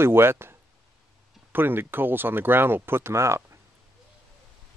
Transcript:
Wet, putting the coals on the ground will put them out.